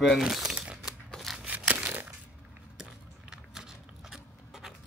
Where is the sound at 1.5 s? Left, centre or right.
Right.